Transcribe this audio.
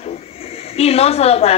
Y no solo para